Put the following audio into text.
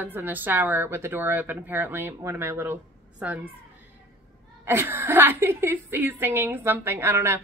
In the shower with the door open, apparently, one of my little sons. He's singing something, I don't know.